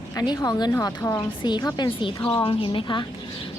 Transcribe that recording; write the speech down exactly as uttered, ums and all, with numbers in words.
อันนี้ห่อเงินห่อทอง สีเขาเป็นสีทองเห็นไหมคะ